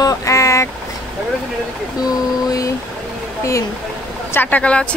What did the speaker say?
1 2 3 4টা কালার আছে।